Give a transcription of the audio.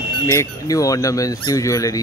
Make new ornaments, new jewelry.